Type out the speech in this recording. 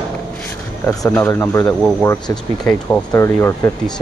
That's another number that will work, 6PK 1230 or 56.